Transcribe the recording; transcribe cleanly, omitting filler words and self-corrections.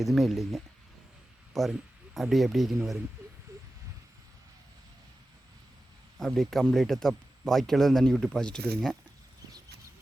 எதுவுமே இல்லைங்க. பாருங்கள், அப்படியே எப்படி இருக்குன்னு பாருங்க. அப்படியே கம்ப்ளீட்டாக தான் வாய்க்கால தான் தண்ணி விட்டு பாய்ச்சிட்டு இருக்குதுங்க.